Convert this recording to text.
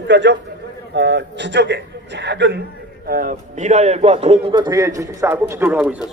국가적 기적의 작은 밀알과 도구가 되어 주십사 하고 기도를 하고 있었습니다.